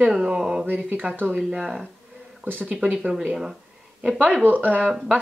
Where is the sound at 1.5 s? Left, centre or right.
Centre.